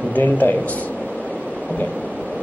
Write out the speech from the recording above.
Delta x, okay.